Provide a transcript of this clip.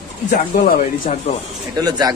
জাগ গলা ভাই, জাগ গলা। এটা হলো জাগ।